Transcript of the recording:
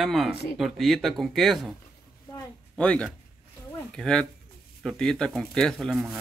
Llama tortillita con queso. Oiga, que sea tortillita con queso le vamos a